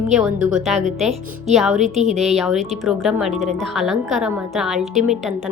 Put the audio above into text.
ನಿಮಗೆ ಒಂದು ಗೊತ್ತಾಗುತ್ತೆ ಯಾವ ರೀತಿ ಇದೆ, ಯಾವ ರೀತಿ ಪ್ರೋಗ್ರಾಮ್ ಮಾಡಿದ್ದಾರೆ ಅಂತ. ಅಲಂಕಾರ ಮಾತ್ರ ಅಲ್ಟಿಮೇಟ್ ಅಂತ.